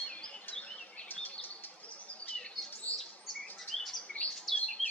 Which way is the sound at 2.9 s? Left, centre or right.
Left.